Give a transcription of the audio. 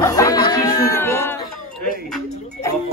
Seni či šuko. Ej.